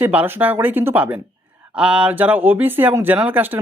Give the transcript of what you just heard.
সেই 1200 টাকা করেই কিন্তু পাবেন। আর যারা ওবিসি এবং জেনারেল কাস্টের